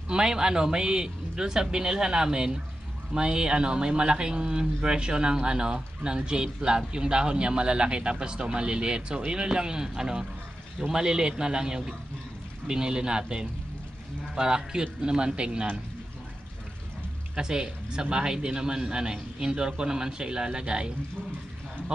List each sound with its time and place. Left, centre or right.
0.1 s a man's voice: right
17.4 s speech: centre